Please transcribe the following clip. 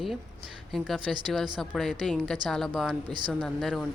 ఇంకా ఫెస్టివల్స్ అప్పుడైతే ఇంకా చాలా బాగా అనిపిస్తుంది అందరూ.